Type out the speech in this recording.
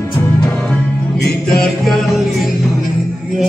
Mitä jäljelle jää?